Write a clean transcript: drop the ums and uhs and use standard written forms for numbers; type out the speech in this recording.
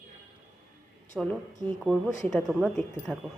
চলো কি করব সেটা তোমরা দেখতে থাকো।